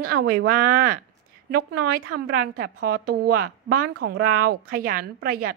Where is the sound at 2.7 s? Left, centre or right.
Right.